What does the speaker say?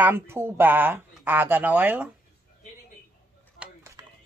Shampoo bar, argan oil.